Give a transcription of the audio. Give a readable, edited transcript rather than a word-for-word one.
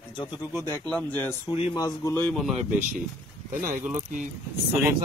যতটুকু দেখলাম যে ছুরি মাছগুলোই মনে হয় বেশি, তাই না? এগুলো কি ছুরি?